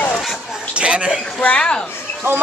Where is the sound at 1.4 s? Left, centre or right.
Centre.